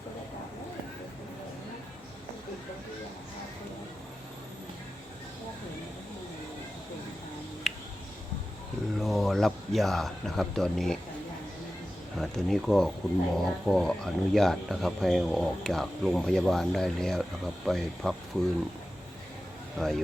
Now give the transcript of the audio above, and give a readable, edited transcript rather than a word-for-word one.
รอรับยานะครับตอนนี้ ตอนนี้ก็คุณหมอก็อนุญาตนะครับ ให้ออกจากโรงพยาบาลได้แล้วนะครับ ไปพักฟื้น